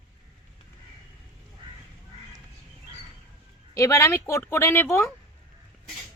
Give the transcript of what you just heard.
এবার আমি কোট করে নেব।